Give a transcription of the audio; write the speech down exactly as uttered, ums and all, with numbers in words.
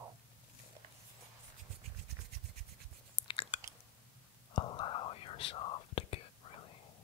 Allow yourself to get really